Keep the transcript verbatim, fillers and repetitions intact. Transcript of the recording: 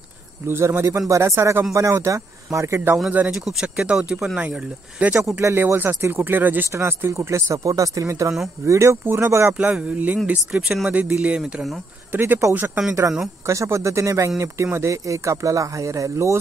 लुझरमध्ये पण बऱ्याच साऱ्या कंपन्या होत्या. मार्केट डाऊनच जाण्याची खूप शक्यता होती, पण नाही घडलं. त्याच्या कुठल्या लेवल्स असतील, कुठले रजिस्टर असतील, कुठले सपोर्ट असतील मित्रांनो, व्हिडिओ पूर्ण बघा. आपला लिंक डिस्क्रिप्शनमध्ये दिली आहे मित्रांनो. तर इथे पाहू शकता मित्रांनो, कशा पद्धतीने बँक निफ्टीमध्ये एक आपल्याला हायर आहे लो.